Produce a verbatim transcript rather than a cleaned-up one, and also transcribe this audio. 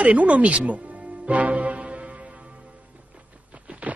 En uno mismo.